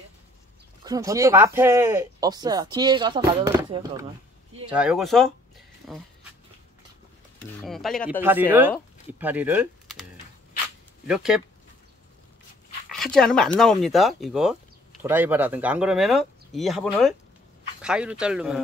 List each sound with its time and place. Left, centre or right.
0.8 s speech: centre
7.6 s speech: centre
11.1 s speech: centre
12.9 s speech: centre